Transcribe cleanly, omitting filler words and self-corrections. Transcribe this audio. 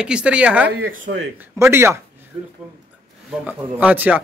किस तरह है? 101। बढ़िया। बिल्कुल। अच्छा।